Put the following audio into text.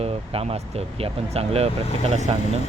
काम असतं की आपण चांगलं प्रत्येकाला सांगणं.